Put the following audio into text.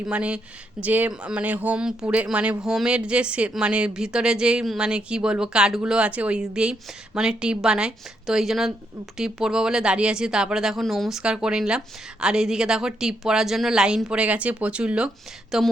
মানে যে মানে হোম পুড়ে মানে হোমের যে সে মানে ভিতরে যেই মানে কি বলবো কাঠগুলো আছে ওই দিয়েই মানে টিপ বানায়। তো এই জন্য টিপ পরবো বলে দাঁড়িয়ে আছি। তারপরে দেখো নমস্কার করে নিলাম। আর এইদিকে দেখো টিপ পরার জন্য লাইন পড়ে গেছে প্রচুর লোক। তো।